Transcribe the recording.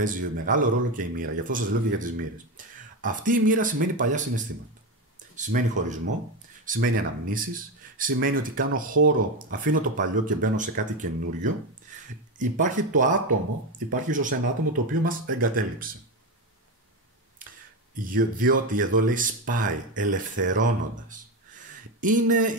Παίζει μεγάλο ρόλο και η μοίρα, γι' αυτό σας λέω και για τις μοίρες. Αυτή η μοίρα σημαίνει παλιά συναισθήματα. Σημαίνει χωρισμό, σημαίνει αναμνήσεις, σημαίνει ότι κάνω χώρο, αφήνω το παλιό και μπαίνω σε κάτι καινούριο. Υπάρχει το άτομο, υπάρχει ίσως ένα άτομο το οποίο μας εγκατέλειψε. Διότι εδώ λέει σπάει, ελευθερώνοντας. Είναι